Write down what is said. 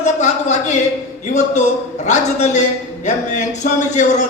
ಭಾಗವಾಗಿ ಇವತ್ತು ರಾಜ್ಯದಲ್ಲಿ ಎಂ ಸ್ವಾಮೀಜಿಯವರ.